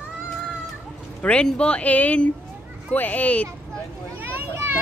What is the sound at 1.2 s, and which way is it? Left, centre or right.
Speech, centre.